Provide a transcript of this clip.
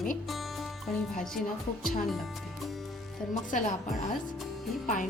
मी, पण ही भाजी ना खूप छान लागते. तर मग चला आपण आज ही.